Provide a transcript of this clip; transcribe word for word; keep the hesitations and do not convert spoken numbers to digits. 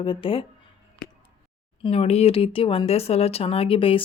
ಆಗುತ್ತೆ. ನೋಡಿ, ಈ ರೀತಿ ಒಂದೇ ಸಲ ಚೆನ್ನಾಗಿ ಬೇಯಿಸ್.